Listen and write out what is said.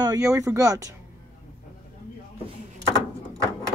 Oh, yeah, we forgot.